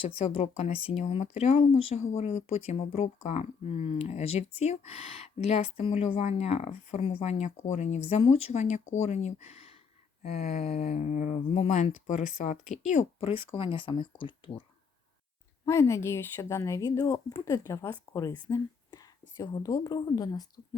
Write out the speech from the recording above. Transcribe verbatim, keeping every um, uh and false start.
Це обробка насіннєвого матеріалу, ми вже говорили, потім обробка живців для стимулювання формування коренів, замочування коренів в момент пересадки і оприскування самих культур. Маю надію, що дане відео буде для вас корисним. Всього доброго, до наступних.